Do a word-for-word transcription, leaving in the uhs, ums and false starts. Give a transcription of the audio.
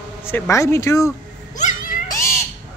Say bye, Mithu.